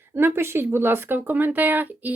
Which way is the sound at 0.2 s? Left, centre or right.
Right.